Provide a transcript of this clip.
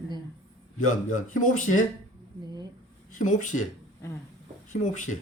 면, 면. 힘 없이. 네. 힘 없이. 네. 힘 없이.